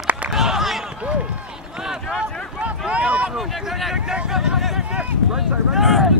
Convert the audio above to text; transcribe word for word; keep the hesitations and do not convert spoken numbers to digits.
Right side, right side.